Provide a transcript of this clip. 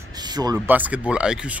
Sur le basketball IQ, sur